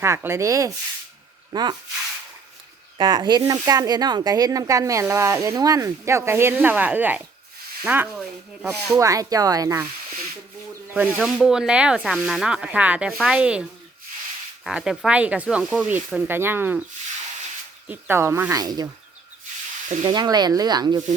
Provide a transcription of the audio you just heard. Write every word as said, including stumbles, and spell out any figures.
คักเลยเด้ เนาะ กะเห็นน้ำกันเอื้อน้องกะเห็นน้ำกันแม่นละว่าเอื้อนวลเจ้ากะเห็นละว่าเอื้อย เนาะ โดยเห็น ครอบครัวไอ้จอยน่ะ เป็นสมบูรณ์แล้ว เพิ่นสมบูรณ์แล้วซ้ำนะเนาะถ้าแต่ไฟ ถ้าแต่ไฟกับช่วงโควิดเพิ่นก็ยัง ติดต่อมาให้อยู่ เพิ่นก็ยังแล่นเรื่องอยู่พี่